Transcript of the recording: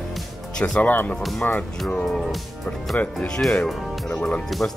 C'è salame, formaggio per 3, 10 euro, era quell'antipasto.